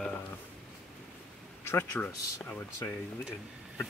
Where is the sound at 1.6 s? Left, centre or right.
Left.